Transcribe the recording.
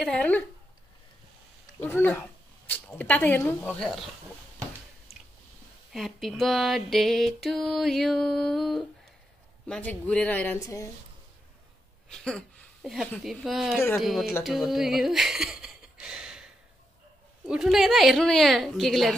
यता हेर्नु न, उठ्नु न, यता त हेर्नु। Happy birthday to you. मान्छे घुरेर आइरहन्छ यहाँ। Happy birthday to you. उठ्नु न, यता हेर्नु न, यहाँ के के ल्याएको।